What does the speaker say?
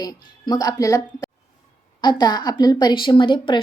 मग आता आपल्याला परीक्षेमध्ये प्रश्न.